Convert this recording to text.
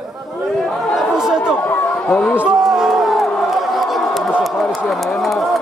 Καλή στιγμή η ισοφάριση 1-1.